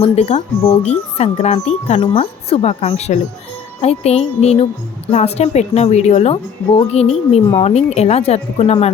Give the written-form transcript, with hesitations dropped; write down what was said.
ముందుగా భోగి, సంక్రాంతి, కనుమ శుభాకాంక్షలు. అయితే నేను లాస్ట్ టైం పెట్టిన వీడియోలో భోగిని మేము మార్నింగ్ ఎలా జరుపుకున్నాం.